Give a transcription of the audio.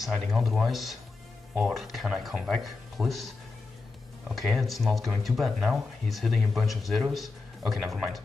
Deciding otherwise, or can I come back, please? Okay, it's not going too bad now. He's hitting a bunch of zeros. Okay, never mind.